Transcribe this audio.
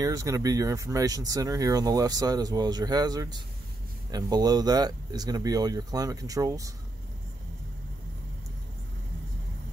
Here's going to be your information center here on the left side, as well as your hazards. And below that is going to be all your climate controls.